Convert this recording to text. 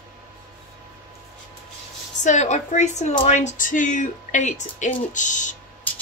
So I've greased and lined two 8-inch